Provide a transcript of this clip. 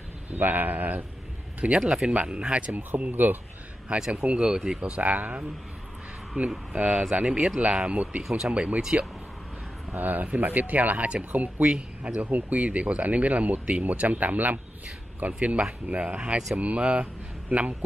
Và thứ nhất là phiên bản 2.0G. 2.0G thì có giá niêm yết là 1 tỷ 070 triệu. Phiên bản tiếp theo là 2.0Q. 2.0Q thì có giá niêm yết là 1 tỷ 185. Còn phiên bản 2.5Q.